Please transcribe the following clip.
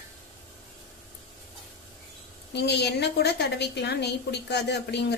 நீங்கள் எண்ணெய் கூட தடவிக்கலாம், நெய் பிடிக்காது அப்படிங்கிற.